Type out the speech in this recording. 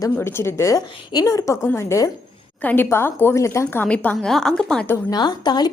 முடிச்சிருது. இன்னொரு பக்கம் வந்து கண்டிப்பாக கோவிலை தான் காமிப்பாங்க. அங்கே பார்த்தோம்னா தாலி.